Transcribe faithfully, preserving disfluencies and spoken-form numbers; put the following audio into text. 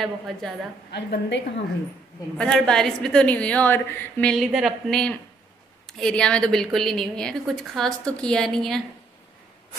बहुत ज़्यादा। आज बंदे कहाँ हुई? इधर बारिश भी तो नहीं हुई है और मेनली इधर अपने एरिया में तो बिल्कुल ही नहीं हुई है। कुछ खास तो किया नहीं है।